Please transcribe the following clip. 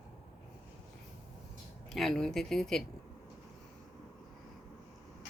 หนูตึงเสร็จ